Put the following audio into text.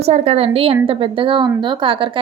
చూసారు కదండి ఎంత పెద్దగా ఉందో కాకరకాయ.